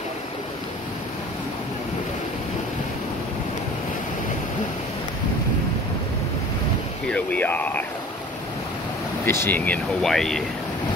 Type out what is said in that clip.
Here we are, fishing in Hawaii.